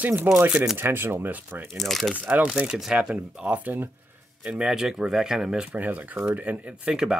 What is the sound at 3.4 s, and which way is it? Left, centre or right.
Speech, right.